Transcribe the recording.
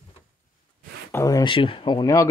Ale nemusí, oh, now.